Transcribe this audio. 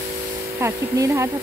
ค่ะคลิปนี้นะคะถ้า